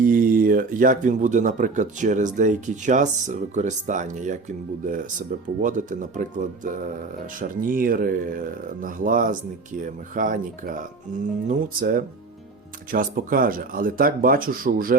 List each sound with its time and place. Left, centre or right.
0.0 s speech: right